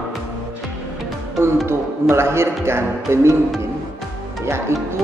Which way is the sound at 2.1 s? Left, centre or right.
Right.